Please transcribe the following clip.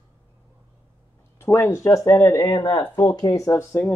Twins just ended in that full case of signature.